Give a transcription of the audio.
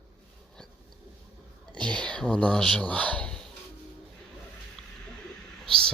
І вона ожила. Все.